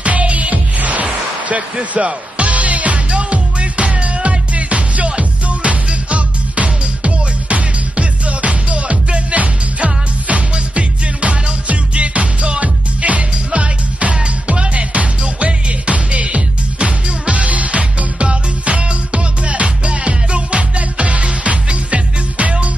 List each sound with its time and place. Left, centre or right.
0.0 s music: right
1.0 s music: right